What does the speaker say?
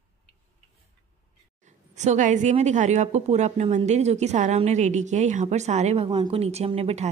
So guys, ये मैं दिखा रही हूँ आपको पूरा अपना मंदिर, जो कि सारा हमने रेडी किया है। यहाँ पर सारे भगवान को नीचे हमने बिठाया।